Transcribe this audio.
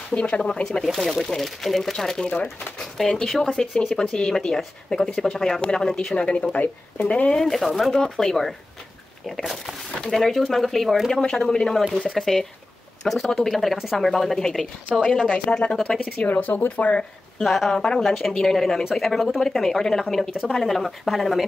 Hindi masyado kumakain si Matias ng yogurt ngayon. And then, kutsara, tinidor. And tissue kasi sinisipon si Matias. May konting sipon siya kaya bumili ako ng tissue na ganitong type. And then, ito, mango flavor. Ayan, teka lang. And then, our juice, mango flavor. Hindi ako masyadong bumili ng mga juices kasi mas gusto ko tubig lang talaga kasi summer, bawal ma-dehydrate. So, ayun lang guys. Lahat-lahat ng to, 26 euro. So, good for parang lunch and dinner na rin namin. So, if ever magutom ulit kami, order na lang kami ng pizza. So, bahala na lang, bahala na mami.